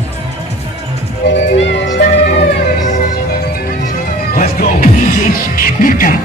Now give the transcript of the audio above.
Let's go, DJ Victor.